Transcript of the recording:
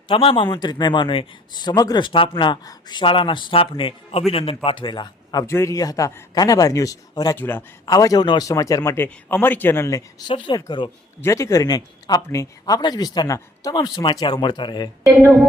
તમામ આમંત્રિત મહેમાનોએ સમગ્ર સ્ટાફના, શાળાના સ્ટાફને અભિનંદન પાઠવેલા. આપ જોઈ રહ્યા હતા કાનાબાર ન્યૂઝ, રાજુલા. આવા જ અવનવા સમાચાર માટે અમારી ચેનલને સબસ્ક્રાઈબ કરો, જેથી કરીને આપને આપણા જ વિસ્તારના તમામ સમાચારો મળતા રહે. તેમનો.